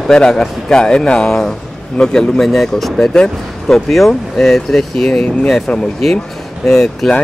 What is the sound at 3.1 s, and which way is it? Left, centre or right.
Speech, centre.